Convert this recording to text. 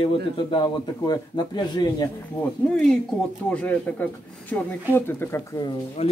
Вот это, да, вот такое напряжение. Вот. Ну и кот тоже, это как черный кот, это как.